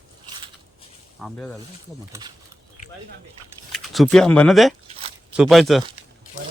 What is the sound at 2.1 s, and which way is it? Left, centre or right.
Speech, centre.